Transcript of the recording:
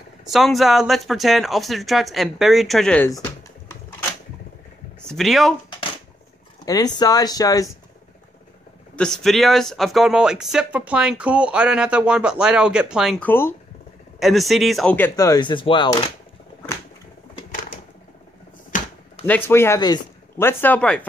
Songs are Let's Pretend, Opposite Attracts, and Buried Treasures. It's a video, and inside shows the videos. I've got them all except for Playing Cool. I don't have that one, but later I'll get Playing Cool. And the CDs, I'll get those as well. Next we have is Let's Celebrate.